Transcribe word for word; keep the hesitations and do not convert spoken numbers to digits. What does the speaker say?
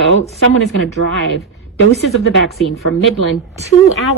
Someone is going to drive doses of the vaccine from Midland two hours.